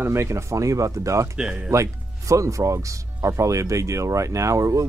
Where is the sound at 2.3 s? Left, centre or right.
Right.